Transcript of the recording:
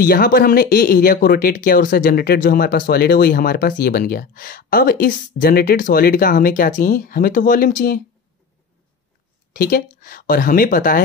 यहाँ पर हमने ए एरिया को रोटेट किया और उससे जनरेटेड जो हमारे पास सॉलिड है वो हमारे पास ये बन गया। अब इस जनरेटेड सॉलिड का हमें क्या चाहिए, हमें तो वॉल्यूम चाहिए, ठीक है। और हमें पता है।